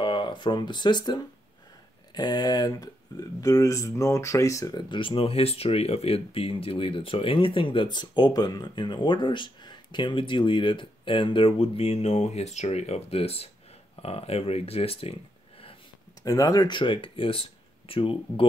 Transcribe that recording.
from the system, and there is no trace of it. There's no history of it being deleted. So anything that's open in orders can be deleted, and there would be no history of this ever existing. Another trick is to go